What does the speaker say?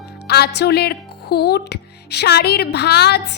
আঁচলের খুঁট, শাড়ির ভাঁজ।